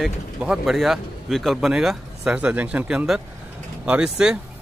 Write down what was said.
एक बहुत बढ़िया विकल्प बनेगा सहरसा जंक्शन के अंदर, और इससे।